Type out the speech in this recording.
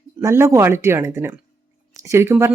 നല്ല ക്വാളിറ്റിയാണ് ഇതിന്. ശരിക്കും പറഞ്ഞാൽ.